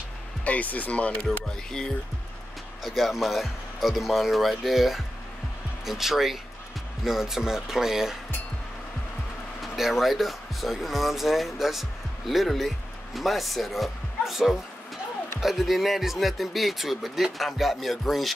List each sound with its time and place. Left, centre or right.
0.5 s speech: left
1.2 s speech: centre
2.8 s speech: centre
9.6 s speech: centre